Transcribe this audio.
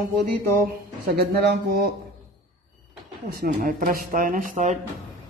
Po dito, sagad na lang po. Tapos may press tayo ng start.